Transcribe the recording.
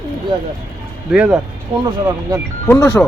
2000। 2000? 1500 রাখুন যান। 1500?